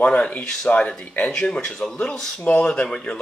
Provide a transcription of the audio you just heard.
One on each side of the engine, which is a little smaller than what you're